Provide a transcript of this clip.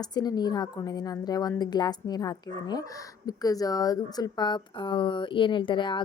ಜಾಸ್ತಿನೇ ನೀರು ಹಾಕ್ಕೊಂಡಿದ್ದೀನಿ, ಅಂದರೆ ಒಂದು ಗ್ಲಾಸ್ ನೀರು ಹಾಕಿದ್ದೀನಿ. Because ಸ್ವಲ್ಪ ಏನು ಹೇಳ್ತಾರೆ.